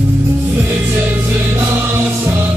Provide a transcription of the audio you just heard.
Zwycięży nasza.